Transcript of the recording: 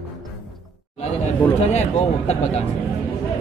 पूछा जाए वो तब बताना।